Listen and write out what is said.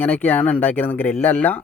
ഇങ്ങനെയൊക്കെയാണ് ഉണ്ടാക്കിയിരുന്നത്. ഗ്രില്ലല്ല,